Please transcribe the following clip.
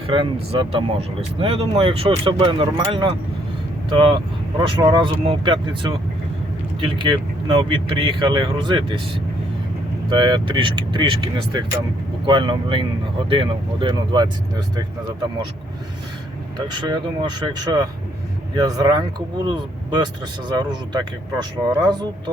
Хрен затаможились. Ну, я думаю, якщо все буде нормально, то прошлого разу ми в п'ятницю тільки на обід приїхали грузитись. Та я трішки не встиг, там буквально, блін, годину, годину 20 не встиг на затаможку. Так що я думаю, що якщо я зранку буду, швидко загружу так, як прошлого разу, то.